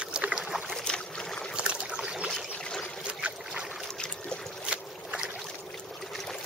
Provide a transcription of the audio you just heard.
(no speech)